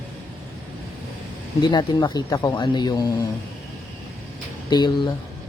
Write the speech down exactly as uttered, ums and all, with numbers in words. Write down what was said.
Hindi natin makita kung ano yung tail.